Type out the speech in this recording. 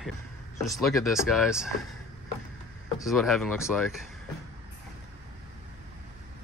Just look at this, guys. This is what heaven looks like.